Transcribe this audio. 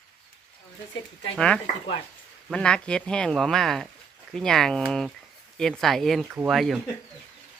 เอาเช็ดขี้ไก่ ฮะ ขี้กวาด มันหนักเห็ดแฮงบ่มา คือย่างเอ็นซ้ายเอ็นขวาอยู่